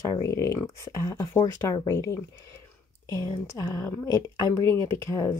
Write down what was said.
Ratings, a 4-star rating. And I'm reading it because